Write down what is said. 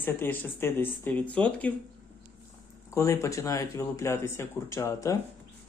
50-60%, коли починають вилуплятися курчата.